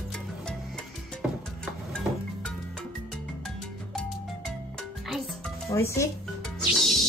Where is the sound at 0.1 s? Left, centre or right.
Centre.